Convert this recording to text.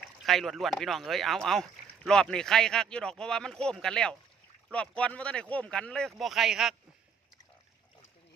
ไข่ล้วนๆพี่น้องเอ้ยเอารอบนี้ไข่คักอยู่ดอกเพราะว่ามันโค้มกันแล้ว รอบก่อนว่าท่านได้โค้มกันเลยบ่ไข่คัก